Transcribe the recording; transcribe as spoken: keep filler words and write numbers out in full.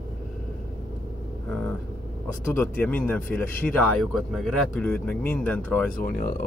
Azt tudott ilyen mindenféle sirályokat, meg repülőt, meg mindent rajzolni.